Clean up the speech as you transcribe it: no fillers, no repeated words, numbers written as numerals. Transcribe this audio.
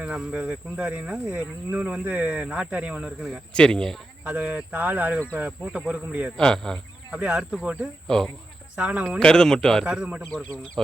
நம்ம குண்டாரின்னா இன்னொன்று வந்து நாட்டாரியம் ஒன்று இருக்குதுங்க. சரிங்க. அதை தாள் பூட்டை பொறுக்க முடியாது. ஆ ஆ அப்படியே அறுத்து போட்டு ஓ சாணம் ஊனி கருது மட்டும் அறுத்து. கருது மட்டும் பொறுக்குவோங்க.